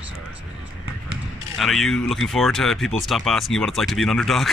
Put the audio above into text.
So it's been great for our team. And are you looking forward to people stop asking you what it's like to be an underdog?